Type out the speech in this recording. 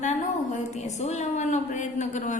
ન હોય ત્યાં શું લાવવાનો પ્રયત્ન કરવાનો?